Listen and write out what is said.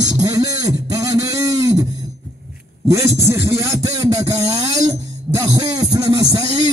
חולה, פרנואיד. יש פסיכיאטר בקהל, דחוף למשאית.